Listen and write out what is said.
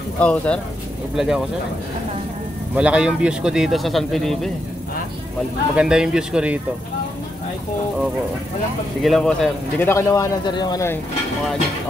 Oo, sir. Mag-vlog ako, sir. Malaki yung views ko dito sa San Felipe. Maganda yung views ko rito. Ay po. Opo. Sige lang po, sir. Hindi ko na kinuhanan, sir, yung ano eh. Mukha niyo.